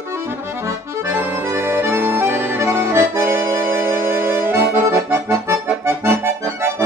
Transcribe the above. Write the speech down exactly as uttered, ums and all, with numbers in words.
(no speech)